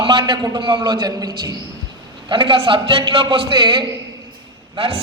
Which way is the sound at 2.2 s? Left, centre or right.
Right.